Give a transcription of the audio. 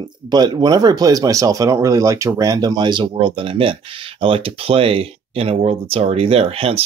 But whenever I play as myself, I don't really like to randomize a world that I'm in. I like to play in a world that's already there. Hence